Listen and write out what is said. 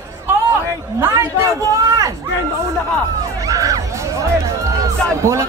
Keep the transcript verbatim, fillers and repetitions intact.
Oh, ninety-one! Ken, mauna ka! Okay. Kulang.